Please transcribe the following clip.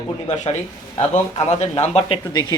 পূর্ণিমা শাড়ি। এবং আমাদের নাম্বারটা একটু দেখিয়ে।